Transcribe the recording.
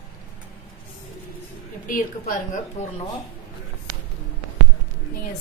எப்படி இருக்கு பாருங்க பூர்ணம். நீங்கள்.